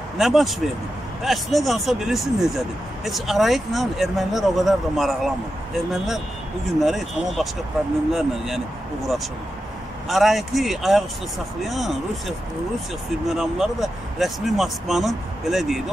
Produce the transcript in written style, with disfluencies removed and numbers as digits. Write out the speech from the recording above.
Nə baş verdi? Və əslinə qalsa bilirsiniz necədir? Heç Arayiklə ermənilər o qədər də maraqlanmır. Ermənilər bu günləri tamam başqa problemlərlə, yəni uğraşırlar. Arayiki ayaq üstə saxlayan Rusiya sülhməramları və rəsmi Moskvanın belə deyək.